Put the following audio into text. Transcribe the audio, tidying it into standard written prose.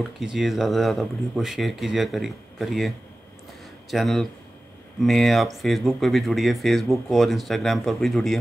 कीजिए, ज़्यादा से ज़्यादा वीडियो को शेयर कीजिए, करिए। चैनल में आप फेसबुक पे भी जुड़िए, फेसबुक और इंस्टाग्राम पर भी जुड़िए।